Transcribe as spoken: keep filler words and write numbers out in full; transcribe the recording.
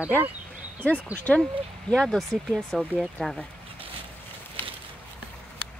W związku z czym ja dosypię sobie trawę.